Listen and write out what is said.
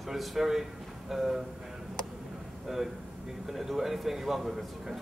So it's very, you can do anything you want with it. You can